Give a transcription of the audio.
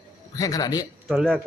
แห้งขนาดนี้ ตอนแรก